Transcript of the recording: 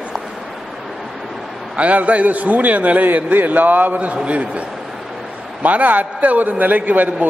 அதனால தான் இது சூனிய நிலை என்று எல்லாரும் சொல்லியிருக்கு. மன அற்ற ஒரு நிலைக்கு வரும்போது.